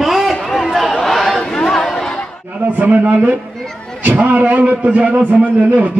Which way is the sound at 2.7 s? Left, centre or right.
Right.